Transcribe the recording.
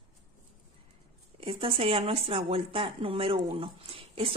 Esta sería nuestra vuelta número 1. Esto